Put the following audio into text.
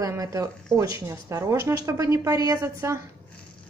Делаем это очень осторожно, чтобы не порезаться.